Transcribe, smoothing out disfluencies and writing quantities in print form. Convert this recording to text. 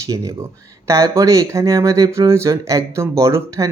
নেব। তারপরে এখানে আমাদের প্রয়োজন একদম বরফ ঠান্ডা।